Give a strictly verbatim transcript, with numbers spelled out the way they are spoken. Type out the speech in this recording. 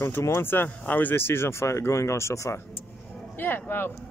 Welcome to Monza. How is the season going on so far? Yeah, well,